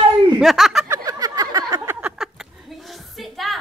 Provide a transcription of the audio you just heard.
Will you just sit down?